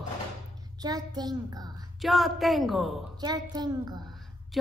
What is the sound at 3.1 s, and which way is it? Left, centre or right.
Speech, centre.